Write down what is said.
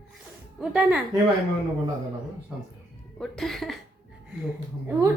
उठा ना. हे बाई, मग नको नादा लागू, शांत. उठा. लोकं. उठ.